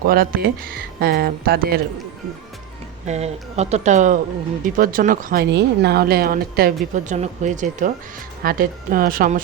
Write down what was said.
করাতে তাদের অতটা বিপজ্জনক হয়নি, না হলে অনেকটা বিপজ্জনক হয়ে যেত। হার্টের সমস্যা।